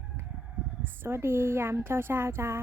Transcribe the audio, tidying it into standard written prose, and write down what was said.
สวัสดียามเช้าๆจ้า